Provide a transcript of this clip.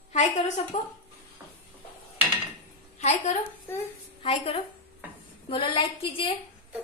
हाय करो सबको, हाय करो, हाय करो, बोलो लाइक कीजिए।